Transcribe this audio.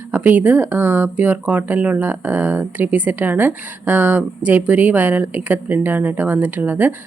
അപ്പോൾ ഇത് pure കോട്ടണിലുള്ള 3 piece സെറ്റാണ്. ജയ്പുരി വൈറൽ ഇക്കത്ത് പ്രിന്റാണ് കേട്ടോ വന്നിട്ടുള്ളത്.